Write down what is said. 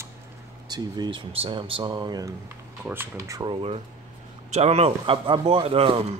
TVs from Samsung, and of course a controller. Which I don't know. I bought